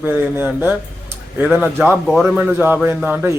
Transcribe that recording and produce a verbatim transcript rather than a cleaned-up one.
ఏంటి అంటే, ఏదైనా job, government job అయిందా అంటే.